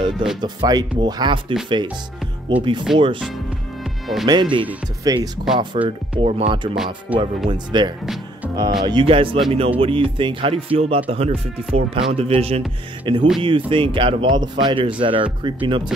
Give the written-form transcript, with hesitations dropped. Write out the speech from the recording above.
The fight will have to face, will be forced or mandated to face Crawford or Madrimov, whoever wins there. You guys let me know, what do you think? How do you feel about the 154-pound division? And who do you think out of all the fighters that are creeping up to